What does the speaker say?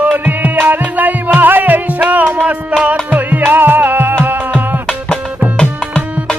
আর যাইবা এই সমস্ত থইয়া।